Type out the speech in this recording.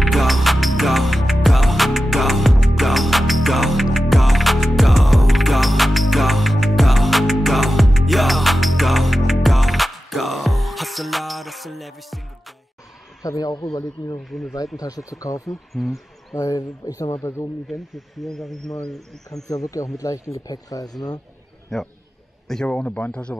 Go, go, go, go, go, go, go, go, go, go, go, go, yo, go, go, go. Hustle hard, hustle every single day. Ich habe mir auch überlegt, mir noch so eine Seitentasche zu kaufen. Weil ich sag mal, bei so einem Event jetzt hier, sag ich mal, kannst du ja wirklich auch mit leichtem Gepäck reisen, ne? Ja. Ich habe auch eine Beintasche.